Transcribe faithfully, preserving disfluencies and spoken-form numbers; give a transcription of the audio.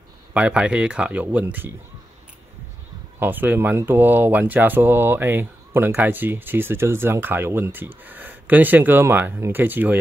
白牌黑卡有问题。哦，所以蛮多玩家说，哎，不能开机，其实就是这张卡有问题。跟宪哥买，你可以寄回。